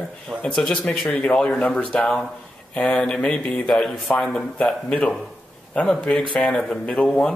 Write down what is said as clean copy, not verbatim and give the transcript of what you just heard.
Right. And so just make sure you get all your numbers down, and it may be that you find that middle. And I'm a big fan of the middle one.